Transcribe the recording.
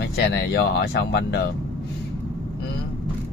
Mấy xe này vô hỏi xong banh đường. Ừ.